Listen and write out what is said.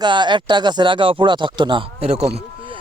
একটা গাছের আগাও পোড়া থাকতো না এরকম।